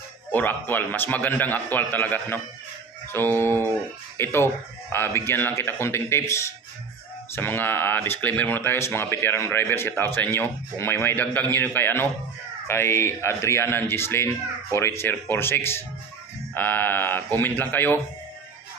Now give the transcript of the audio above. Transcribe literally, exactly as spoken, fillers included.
Or actual. Mas magandang actual talaga, no? So ito, uh, bigyan lang kita konting tips sa mga uh, disclaimer muna tayo sa mga veteran driver, shout out sa inyo. Kung may may dagdag niyo kay ano, kay Adriana Gislin four eight zero four six, uh, comment lang kayo.